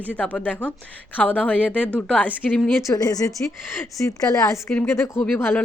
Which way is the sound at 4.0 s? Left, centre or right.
Left.